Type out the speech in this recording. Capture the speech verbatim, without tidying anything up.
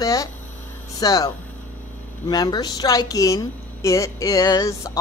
Bit. So remember striking, it is.